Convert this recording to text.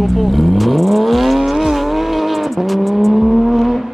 Opo.